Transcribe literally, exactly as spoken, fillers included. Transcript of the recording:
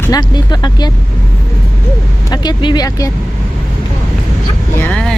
Nak, dito, akyat. Akyat, bibi, akyat. Yan.